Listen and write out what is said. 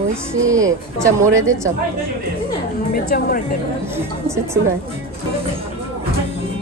美味しい。じゃあ漏れ出ちゃった。めっちゃ漏れてる。切ない。